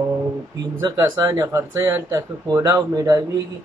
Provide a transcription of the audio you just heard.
پنځه کسان یې خرڅوي، هلته ښه کولاو میلاویږي.